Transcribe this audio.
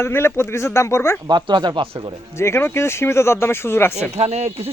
নিলে প্রতি পিসের দাম পড়বে 72,500 করে। যে এখানেও কিছু সীমিত দরদামের সুযোগ রাখছেন। এখানে কিছু।